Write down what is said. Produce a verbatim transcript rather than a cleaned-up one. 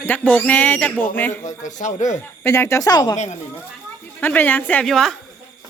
จักโบกแน่จักโบกแน่ ข่อยเศร้าเด้อ เป็นหยังเจ้าเศร้าบ่ แม่งอันนี้ไหม มันเป็นหยังแสบอยู่วะ